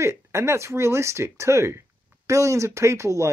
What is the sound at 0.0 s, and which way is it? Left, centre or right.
Speech, right.